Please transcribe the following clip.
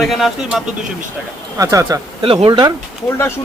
এখানে আসলে মাত্র 220 টাকা। আচ্ছা আচ্ছা, তাহলে হোল্ডার? হোল্ডার।